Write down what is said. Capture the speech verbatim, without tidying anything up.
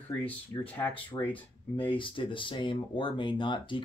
Increase, your tax rate may stay the same or may not decrease.